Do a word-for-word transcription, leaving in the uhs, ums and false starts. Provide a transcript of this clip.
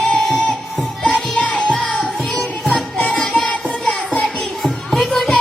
तरी आहे भाऊजी मी फक्त राजा तुझ्यासाठी. मी कुठे.